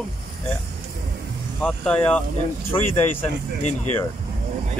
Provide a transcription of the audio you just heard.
Pattaya in 3 days and in here.